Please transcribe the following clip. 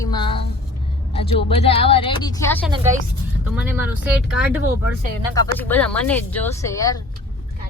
માં આ જો બધા આવા રેડી થયા છે ને ગાઈસ, તો મને મારો સેટ કાઢવો પડશે, નકા પછી બધા મને જ જોશે યાર.